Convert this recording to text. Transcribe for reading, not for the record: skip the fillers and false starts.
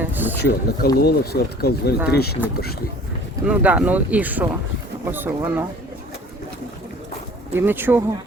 Ну что, накололо все, откололо, смотри, трещины пошли. Ну да, ну і що? Ось воно. І нічого.